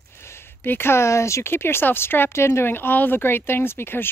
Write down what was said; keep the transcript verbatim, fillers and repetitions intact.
Because you keep yourself strapped in doing all the great things because